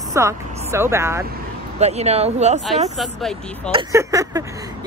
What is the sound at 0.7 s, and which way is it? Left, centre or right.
Speech, centre.